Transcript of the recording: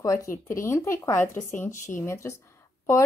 Ficou aqui 34 centímetros por